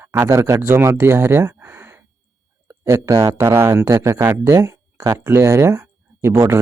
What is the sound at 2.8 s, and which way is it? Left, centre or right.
Speech, right.